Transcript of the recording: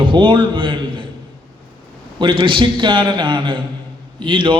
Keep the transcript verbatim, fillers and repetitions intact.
Whole world. ഒരു കൃഷിക്കാരനാണ് ഈ law.